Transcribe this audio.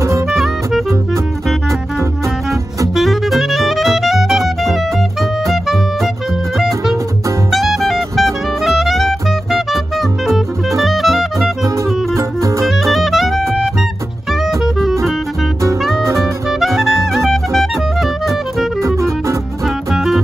(no speech)